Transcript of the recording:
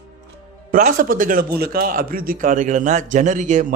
ಪ್ರಾಸಪದಗಳ ಮೂಲಕ ಅಭಿವೃದ್ಧಿ ಕಾರ್ಯಗಳನ್ನು ಜನರಿಗೆ.